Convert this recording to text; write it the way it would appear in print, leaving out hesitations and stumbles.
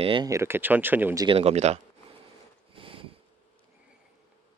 이렇게 천천히 움직이는 겁니다.